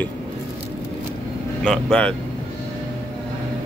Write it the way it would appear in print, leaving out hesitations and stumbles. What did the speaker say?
Not bad.